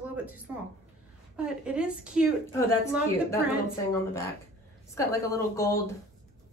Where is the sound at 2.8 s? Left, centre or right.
Centre.